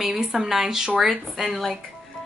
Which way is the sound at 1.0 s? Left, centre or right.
Centre.